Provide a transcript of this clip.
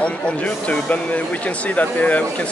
On YouTube, and we can see that we can.